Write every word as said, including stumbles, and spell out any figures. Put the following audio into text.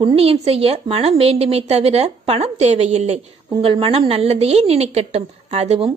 புண்ணியம் செய்ய மனம் வேண்டுமே தவிர பணம் தேவையில்லை. உங்கள் மனம் நல்லதையே நினைக்கட்டும், அதுவும்.